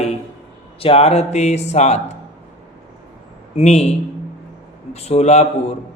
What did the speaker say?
4 ते 7 मी सोलापूर.